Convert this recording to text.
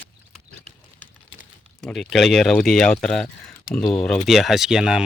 ನೋಡಿ, ಕೆಳಗೆ ರೌದಿ ಯಾವ ಥರ ಒಂದು ರೌದಿಯ ಹಾಸಿಗೆಯನ್ನು.